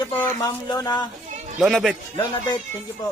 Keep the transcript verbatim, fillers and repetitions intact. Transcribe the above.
You po, Ma'am Lona. Lona Beth. Lona Beth, thank you po.